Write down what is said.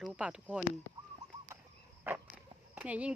รู้ป่ะทุกคน เนี่ยยิ่ง